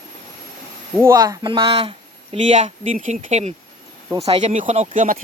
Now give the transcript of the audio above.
วัวมันมาเลียดินเค็มๆ สงสัยจะมีคนเอาเกลือมา